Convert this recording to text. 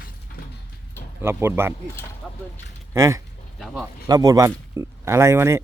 รับบทบาท ฮะ จ้าพ่อ รับบทบาทอะไรวันนี้